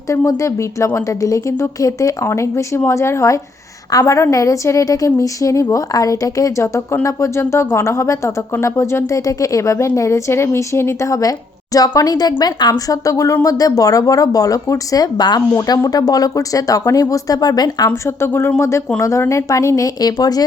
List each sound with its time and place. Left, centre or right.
0.3 s a woman's voice: left
17.8 s a woman's voice: left